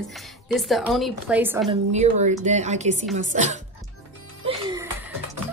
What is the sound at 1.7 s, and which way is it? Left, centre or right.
A woman's voice, right.